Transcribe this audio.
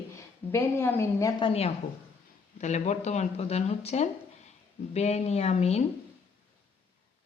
Benjamin Netanyahu. তাহলে বর্তমান প্রধান হচ্ছেন বেনিয়ামিন।